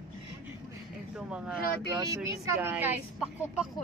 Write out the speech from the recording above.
Ito mga Healthy living groceries, guys. kami, guys. Pako-pako.